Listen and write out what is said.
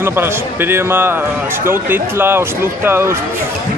Svona bara byrjuðum að skjóta illa og slútta, þú veist.